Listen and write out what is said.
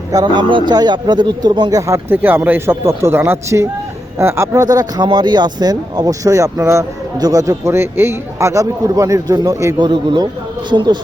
কারণ আমরা চাই আপনাদের উত্তরবঙ্গে হাট থেকে আমরা এসব তথ্য জানাচ্ছি। আপনারা যারা খামারি আছেন অবশ্যই আপনারা যোগাযোগ করে এই আগামী কুরবানির জন্য এই গরুগুলো সুন্দর।